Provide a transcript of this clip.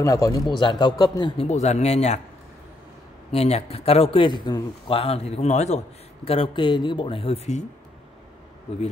Nào có những bộ dàn cao cấp nhá, những bộ dàn nghe nhạc karaoke thì quá thì không nói rồi, karaoke những cái bộ này hơi phí, bởi vì.